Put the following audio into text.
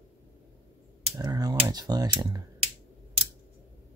I don't know why it's flashing.